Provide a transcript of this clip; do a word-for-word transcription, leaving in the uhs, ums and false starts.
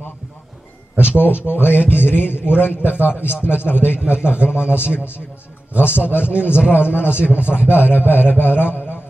أشكو غاية تزرين وران تفا استماتنا غدايتماتنا غير المناصب غصة دارتني نزرع المناصب نفرح باهرة باهرة باهرة.